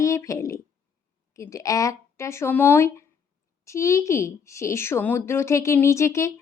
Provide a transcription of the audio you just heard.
ফেলে, কিন্তু একটা সময় ঠিকই সেই সমুদ্র থেকে নিজেকে।